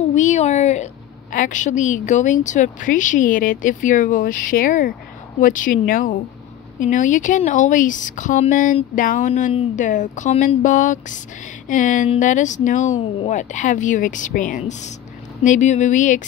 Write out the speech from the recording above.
We are actually going to appreciate it if you will share what you know. You can always comment down on the comment box and let us know what have you experienced. Maybe we